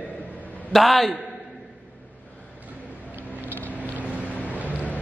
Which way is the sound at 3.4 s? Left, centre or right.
Left.